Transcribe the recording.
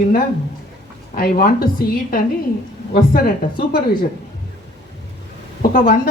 కింద I want to see it అని వస్తాడట supervision. ఒక 100.